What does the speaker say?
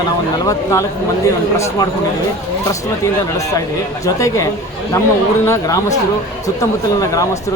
ನಾವು 44 ಮಂದಿ ಒಂದು ಟ್ರಸ್ಟ್ ಮಾಡ್ಕೊಂಡಿದ್ದೀವಿ. ಟ್ರಸ್ಟ್ ವತಿಯಿಂದ ನಡೆಸ್ತಾ ಇದ್ದೀವಿ. ಜೊತೆಗೆ ನಮ್ಮ ಊರಿನ ಗ್ರಾಮಸ್ಥರು, ಸುತ್ತಮುತ್ತಲಿನ ಗ್ರಾಮಸ್ಥರು.